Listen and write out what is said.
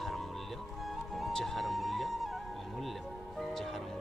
ଯାହାର ମୂଲ୍ୟ ଅମୂଲ୍ୟ, ଯାହାର।